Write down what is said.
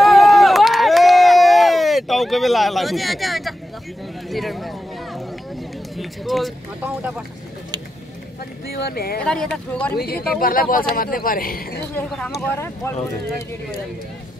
ए टाउकोमै लाग्यो। किपरलाई बल समात्नै परे। ठाउँमा गएर बल।